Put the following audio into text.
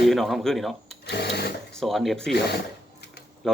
พี่น้องเนาะ เมื่อคืนนี้เนาะ สอน FC ครับ